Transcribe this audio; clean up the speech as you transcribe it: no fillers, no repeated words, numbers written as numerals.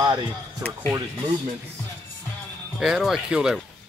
Body to record his movements. Hey, how do I kill that?